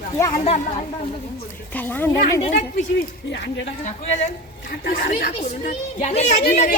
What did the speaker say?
या अंडा अंडा अंडा. अंडा टाक पिशवी.